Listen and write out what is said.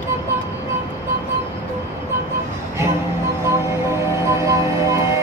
(no speech)